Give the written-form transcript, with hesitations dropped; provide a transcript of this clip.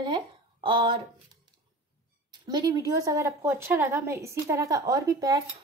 है। और मेरी वीडियोस अगर आपको अच्छा लगा, मैं इसी तरह का और भी पैक।